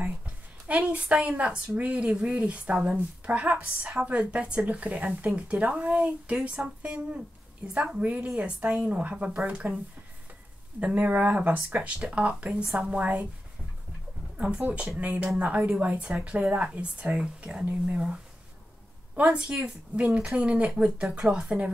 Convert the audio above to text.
Any stain that's really, really stubborn, perhaps have a better look at it and think, did I do something? Is that really a stain, or have I broken the mirror? Have I scratched it up in some way? Unfortunately, then the only way to clear that is to get a new mirror. Once you've been cleaning it with the cloth and everything,